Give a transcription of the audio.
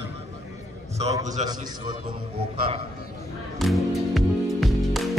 Thawabu za sisi watu wa Mugoka.